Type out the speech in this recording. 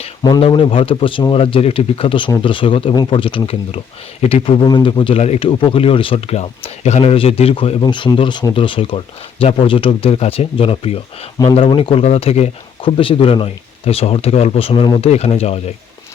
মন্দারমণি ভারতের পশ্চিমবঙ্গ রাজ্যের একটি বিখ্যাত সমুদ্র সৈকত এবং পর্যটন কেন্দ্র। এটি পূর্ব মেদিনীপুর জেলার একটি উপকূলীয় রিসোর্ট গ্রাম। এখানে রয়েছে দীর্ঘ এবং সুন্দর সমুদ্র সৈকত, যা পর্যটকদের কাছে জনপ্রিয়। মন্দারমণি কলকাতা থেকে খুব বেশি দূরে নয়, তাই শহর থেকে অল্প সময়ের মধ্যে এখানে যাওয়া যায়।